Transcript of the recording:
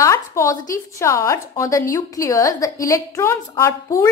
Large positive charge on the nucleus, the electrons are pulled.